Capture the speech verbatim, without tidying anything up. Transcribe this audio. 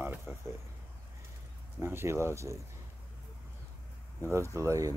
Out of it. Now she loves it. She loves to lay in.